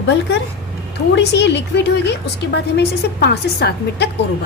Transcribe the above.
उबल कर थोड़ी सी ये लिक्विड होगी, उसके बाद हमें इसे 5 से 7 मिनट तक और उबालना।